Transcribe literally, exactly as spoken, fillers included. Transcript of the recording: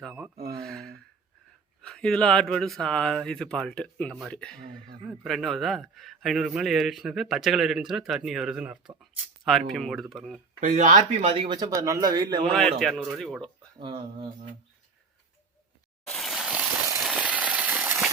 ஆகும். ஆ. இதில் ஹார்ட்வேர்டு சா இது ஃபால்ட்டு இந்த மாதிரி. இப்போ ரெண்டாவதா ஐநூறுக்கு மேலே ஏறிடுச்சுனாவே பச்சை கலர் இருந்துச்சுன்னா தண்ணி வருதுன்னு அர்த்தம். ஆர்பிஎம் ஓடுது பாருங்க. இப்போ இது ஆர்பிஎம் அதிகபட்சம் இப்போ நல்ல வெயில்ல எவ்வளோ மூணாயிரத்தி இரநூறு வரைக்கும் ஓடும். ஆ ஆ ஆ.